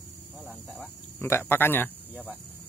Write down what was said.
Wah, lantak, Pak. Entek pakannya? Iya, Pak.